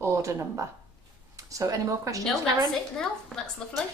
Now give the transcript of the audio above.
order number. So any more questions, Karen? No, that's it now. That's lovely.